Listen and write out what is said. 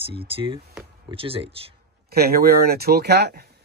C2, which is H. Okay, here we are in a Toolcat.